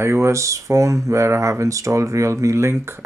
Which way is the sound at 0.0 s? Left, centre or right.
Right.